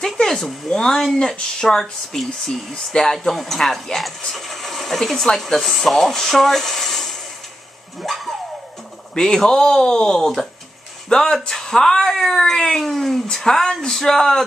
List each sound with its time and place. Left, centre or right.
0.0 s speech: centre
2.1 s speech: centre
2.7 s speech: centre
8.0 s dog: centre
9.1 s speech: centre